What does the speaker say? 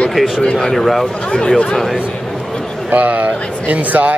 Location on your route in real time? Inside.